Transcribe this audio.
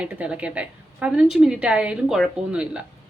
തിളക്കട്ടെ. 15 മിനിറ്റ് ആയാലും കുഴപ്പമൊന്നുമില്ല.